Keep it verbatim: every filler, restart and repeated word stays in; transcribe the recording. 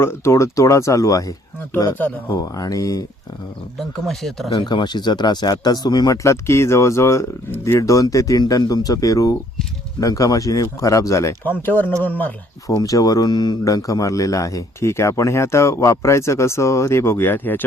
तोड तोडा चालू आहे. हं, तोडा चालू आहे. हो, आणि अ, डंक माशी त्रास आहे. डंखमाशीचा त्रास आहे. आताच तुम्ही म्हटलात की जवळजवळ दीड दोन ते तीन टन तुमचं पेरू डंखमाशीने खराब झालाय. फॉर्मच्या वरनं पण मारला. फोमच्या वरून डंख मारलेला आहे. ठीक आहे, आपण हे आता वापरायचं कसं ते बघूयात. ह्याच्या.